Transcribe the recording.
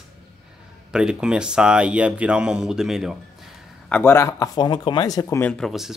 Para ele começar aí a virar uma muda melhor. Agora, a forma que eu mais recomendo para vocês